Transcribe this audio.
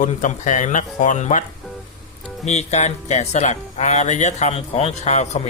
นกำแพงนครวัด มีการแกะสลักอารยธรรมของชาวเขม